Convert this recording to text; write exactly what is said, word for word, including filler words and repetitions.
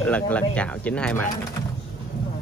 Lật lật chảo chín hai mặt.